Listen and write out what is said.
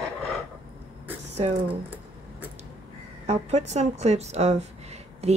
So I'll put some clips of the